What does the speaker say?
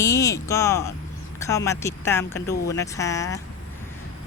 นี้ก็เข้ามาติดตามกันดูนะคะ